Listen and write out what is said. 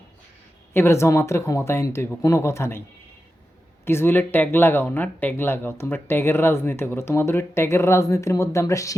এবারে জমাত্রে ক্ষমতায় আনতে হইব, কোনো কথা নাই। কিছু হইলে ট্যাগ লাগাও না, ট্যাগ লাগাও, তোমরা ট্যাগের রাজনীতি করো। তোমাদের ওই ট্যাগের রাজনীতির মধ্যে আমরা।